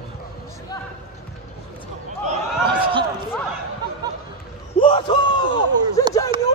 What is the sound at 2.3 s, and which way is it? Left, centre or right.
Speech, centre.